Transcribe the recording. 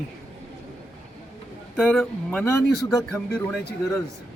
तर मनाने सुद्धा खंबीर होण्याची गरज.